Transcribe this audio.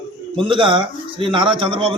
ముందుగా శ్రీ నారా చంద్రబాబు.